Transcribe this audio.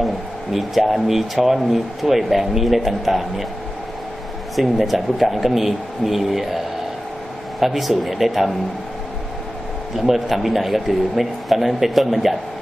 มีจานมีช้อนมีถ้วยแบ่งมีอะไรต่างๆเนี่ย ซึ่งในสมัยพุทธกาลก็มี พระภิกษุเนี่ยได้ทำ ละเมิดธรรมวินัยก็คือไม่ตอนนั้นเป็นต้นบัญญัติ